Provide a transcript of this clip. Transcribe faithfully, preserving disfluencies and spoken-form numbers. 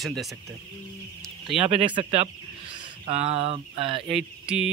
दे सकते हैं। तो यहाँ पे देख सकते हैं आप एट्टी।